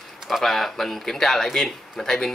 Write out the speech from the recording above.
Hoặc là mình kiểm tra lại pin, mình thay pin.